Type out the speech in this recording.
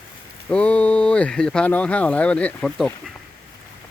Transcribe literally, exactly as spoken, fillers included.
โอ้ยอย่าพาน้องห้าวหลายวันนี้ฝนตก